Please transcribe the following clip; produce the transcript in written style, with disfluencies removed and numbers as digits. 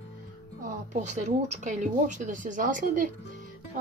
Posle ručka ili uopšte da se zaslade.